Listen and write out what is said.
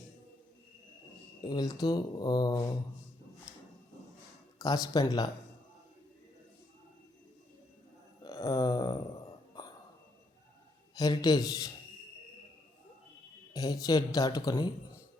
వెళ్తూ కాశిపెంట్ల హెరిటేజ్ దాటుకొని.